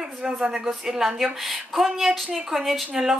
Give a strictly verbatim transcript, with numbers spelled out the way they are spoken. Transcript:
Związanego z Irlandią. Koniecznie, koniecznie Love.